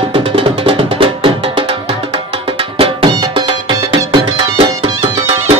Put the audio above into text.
(no speech)